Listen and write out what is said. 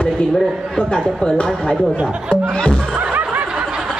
อะไรกินไหมเนี่ย ก็กะจะเปิดร้านขายโทรศัพท์